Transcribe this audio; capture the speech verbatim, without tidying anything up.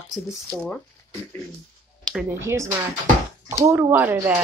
To the store. And then here's my cold water that